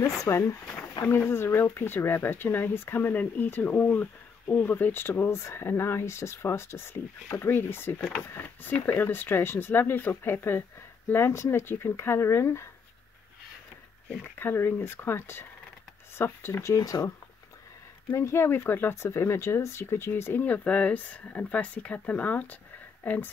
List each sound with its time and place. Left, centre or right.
0.0 s speech: left
14.4 s speech: left
18.1 s speech: left
20.4 s speech: centre